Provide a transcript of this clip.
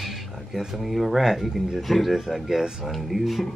I guess when you're a rat, you can just do this, I guess. When you